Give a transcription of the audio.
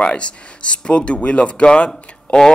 Christ spoke the will of God, or